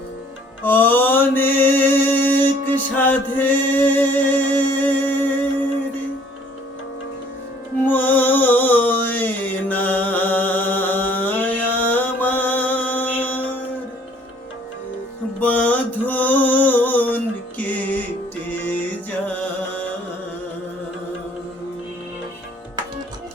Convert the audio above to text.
অনেক সাধের ময়না আমার বাঁধন কেটে যায়।